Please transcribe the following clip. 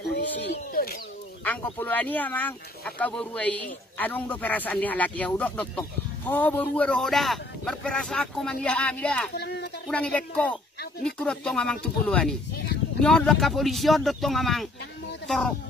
Polisi. Anggo poloan i amang, angka borua i, adong do perasaan ni halak i, hudok do tong. Ho borua do ho da, marperasaan ho mangida hami da. Unang ibaen ho, ningku do tong amang tu poloan i. Ni on do angka polisi on do tong amang. Tor.